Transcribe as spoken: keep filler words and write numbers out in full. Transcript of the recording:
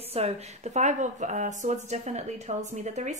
So the Five of uh, Swords definitely tells me that there is